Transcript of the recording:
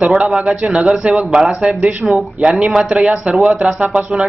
तरोडा भागाचे नगरसेवक बाळासाहेब देशमुख यांनी मात्र या सर्व त्रासापासून.